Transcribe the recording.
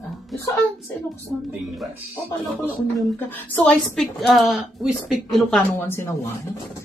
Saan? Sa Ilocos Norte? Dingras. Oh, kala ko La Union ka. So we speak Ilocano once in a while.